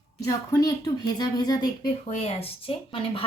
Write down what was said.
যখনই একটু ভেজা ভেজা দেখবে হয়ে আসছে, মানে।